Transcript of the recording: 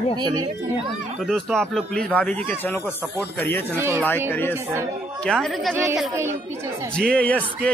चलिए तो दोस्तों आप लोग प्लीज भाभी जी के चैनल को सपोर्ट करिए, चैनल को लाइक करिए, शेयर। क्या JSK।